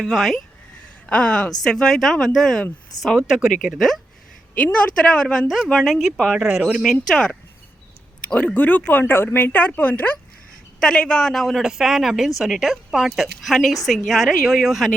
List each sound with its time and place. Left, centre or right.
0.0 s a woman's voice: centre
1.0 s a woman's voice: centre
3.8 s a woman's voice: centre
4.5 s a woman's voice: centre
6.8 s speech: centre; by 10.2 s left
10.8 s a woman's voice: centre